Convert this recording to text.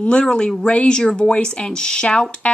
Literally raise your voice and shout at